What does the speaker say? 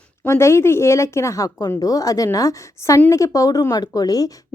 ಒಂದು 5 ಏಲಕ್ಕಿನ ಹಾಕ್ಕೊಂಡು ಅದನ್ನು ಸಣ್ಣಗೆ ಪೌಡ್ರು ಮಾಡ್ಕೊಳ್ಳಿ.